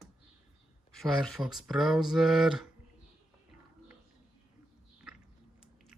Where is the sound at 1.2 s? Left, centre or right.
Centre.